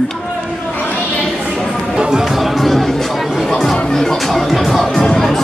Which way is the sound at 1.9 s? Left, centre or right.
Centre.